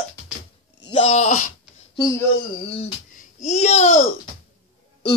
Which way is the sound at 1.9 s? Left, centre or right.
Centre.